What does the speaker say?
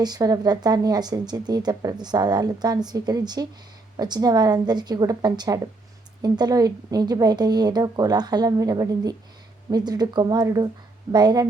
వ్రతాన్ని ఆచరించి తీర్థ ప్రసాదాలు తాను స్వీకరించి వచ్చిన వారందరికీ కూడా పంచాడు. ఇంతలో ఇంటి బయట ఏదో కోలాహలం వినబడింది. మిత్రుడి కుమారుడు బైరన్.